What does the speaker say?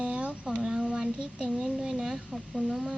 แล้วของรางวัลที่เต็งเล่นด้วยนะ ขอบคุณมากๆ